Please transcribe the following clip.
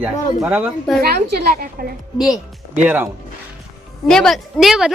જાય, બરાબર? રાઉન્ડ કેટલા રાખવાના? બે. બે રાઉન્ડ. બે. બે.